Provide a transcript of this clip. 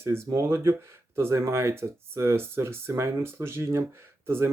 з молоддю, хто займається сімейним служінням, хто займається.